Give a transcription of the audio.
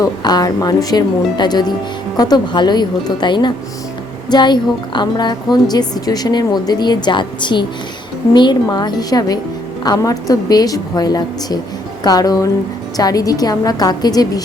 আর মানুষের মনটা যদি কত ভালোই হতো, তাই না? যাই হোক, আমরা এখন যে সিচুয়েশনের মধ্যে দিয়ে যাচ্ছি, মেয়ের মা হিসাবে আমার তো বেশ ভয় লাগছে, কারণ চারিদিকে আমরা কাকে যে।